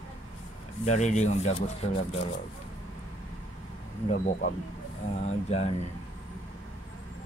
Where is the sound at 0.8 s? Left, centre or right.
Left.